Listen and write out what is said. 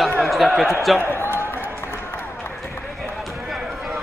명지대학교의 득점.